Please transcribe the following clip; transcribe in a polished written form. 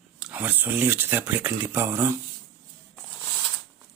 அவர் சொல்லி வச்சது அப்படி கண்டிப்பாக வரும்.